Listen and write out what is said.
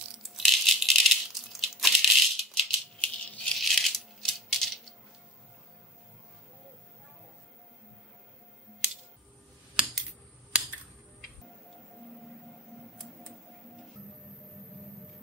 (no speech)